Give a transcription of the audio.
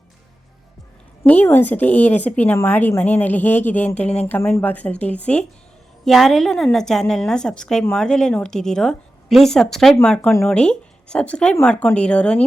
ನೀವು ಒಂದ್ಸತಿ ಈ ರೆಸಿಪಿನ ಮಾಡಿ ಮನೆಯಲ್ಲಿ ಹೇಗಿದೆ ಅಂತೇಳಿ ನಂಗೆ ಕಮೆಂಟ್ ಬಾಕ್ಸಲ್ಲಿ ತಿಳಿಸಿ. ಯಾರೆಲ್ಲ ನನ್ನ ಚಾನೆಲ್ನ ಸಬ್ಸ್ಕ್ರೈಬ್ ಮಾಡ್ದಲೇ ನೋಡ್ತಿದ್ದೀರೋ, ಪ್ಲೀಸ್ ಸಬ್ಸ್ಕ್ರೈಬ್ ಮಾಡ್ಕೊಂಡು ನೋಡಿ. ಸಬ್ಸ್ಕ್ರೈಬ್ ಮಾಡ್ಕೊಂಡಿರೋರು.